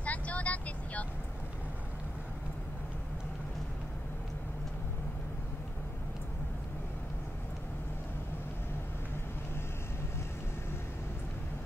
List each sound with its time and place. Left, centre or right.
0.0 s vehicle: left